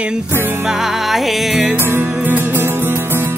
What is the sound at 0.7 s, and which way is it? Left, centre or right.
Music, centre.